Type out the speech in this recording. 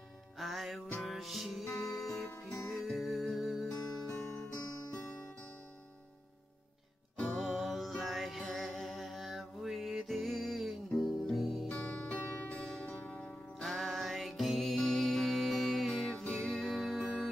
I worship you. All I have within me, I give you.